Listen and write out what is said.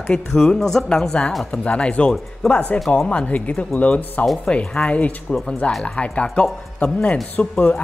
Cái thứ nó rất đáng giá ở tầm giá này rồi. Các bạn sẽ có màn hình kích thước lớn 6,2 inch, độ phân giải là 2K cộng, tấm nền Super.